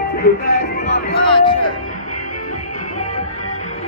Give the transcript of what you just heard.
I'm not sure.